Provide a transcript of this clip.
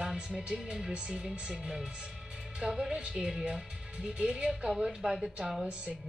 Transmitting and receiving signals. Coverage area, the area covered by the tower's signal.